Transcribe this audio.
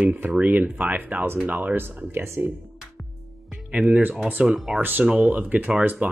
$3,000 and $5,000, I'm guessing. And then there's also an arsenal of guitars behind.